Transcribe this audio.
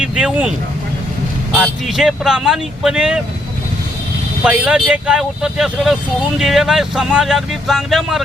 देऊन अतिशय प्रामाणिकपणे पहिलं जे काय होतं ते सगळं सोडून दिलेलं आहे. समाज अगदी चांगल्या मार्ग.